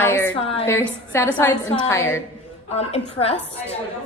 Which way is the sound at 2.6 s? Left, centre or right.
Centre.